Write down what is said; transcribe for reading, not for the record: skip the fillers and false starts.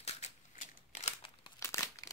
(no speech)